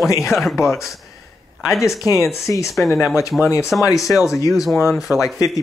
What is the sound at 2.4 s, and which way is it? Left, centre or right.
Speech, left.